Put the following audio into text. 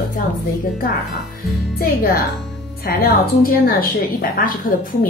这样子的一个盖儿啊，这个材料中间呢是180克的铺棉。